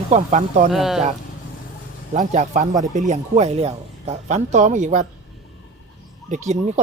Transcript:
ความฝันต่อเนื่องจาก หลังจากฝันว่าได้ไปเลี้ยงควายแล้วก็ฝันต่อมาอีกว่า ได้กินมีคน